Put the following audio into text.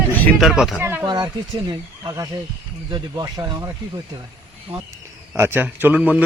দুশ্চিন্তার কথা। করার কিছু নেই, আকাশে যদি বর্ষা হয় আমরা কি করতে পারি? আচ্ছা চলুন বন্ধু।